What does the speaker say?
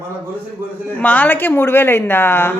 మాలకే 3000 అయిందా?